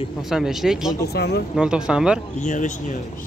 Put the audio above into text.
95lik 091 091 25 25.